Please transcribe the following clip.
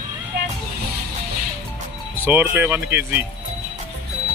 100 रुपये 1 kg।